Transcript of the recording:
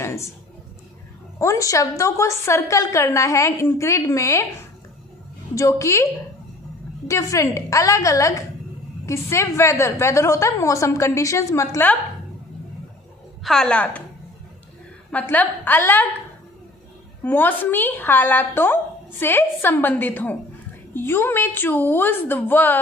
उन शब्दों को सर्कल करना है इन ग्रिड में जो कि डिफरेंट, अलग अलग किससे, वेदर, वेदर होता है मौसम, कंडीशंस मतलब हालात, मतलब अलग मौसमी हालातों से संबंधित हों। You may choose the word.